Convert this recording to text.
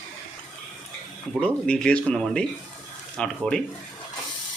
ఇప్పుడు దీంట్లో వేసుకుందామండి నాటుకోడి.